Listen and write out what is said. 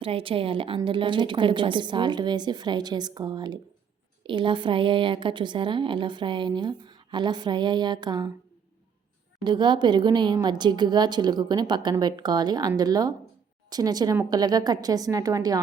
Fry చేయాలి. అందులోనే చిటికెడు కొంచెం సాల్ట్ వేసి ఫ్రై చేసుకోవాలి. ఇలా ఫ్రై అయ్యాక చూసారా ఎలా ఫ్రై అయినాయో. అలా ఫ్రై అయ్యాక ముందుగా పెరుగుని మజ్జిగగా చిలుకుని పక్కన పెట్టుకోవాలి. అందులో చిన్న చిన్న ముక్కలుగా కట్ చేసినటువంటి.